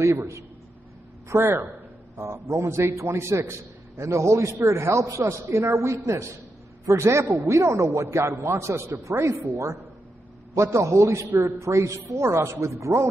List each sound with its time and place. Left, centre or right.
0.0 s a man's voice: right
1.4 s a man's voice: right
2.4 s a man's voice: right